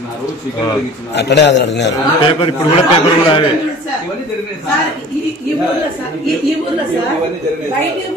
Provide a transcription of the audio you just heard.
అక్కడే అది అడిగినారు. పేపర్ ఇప్పుడు కూడా పేపర్ కూడా అదే. సార్, ఈ ఊర్లో సార్, ఈ ఊర్లో సార్ బయట.